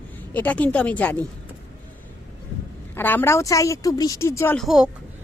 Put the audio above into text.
এটা কিন্তু আমি জানি। আর আমরাও চাই একটু বৃষ্টির জল হোক।